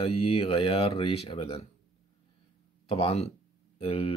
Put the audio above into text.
أي غيار ريش أبدا. طبعا.